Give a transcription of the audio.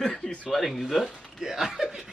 You sweating? You good? Yeah.